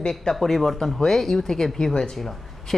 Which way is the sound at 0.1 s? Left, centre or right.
Centre.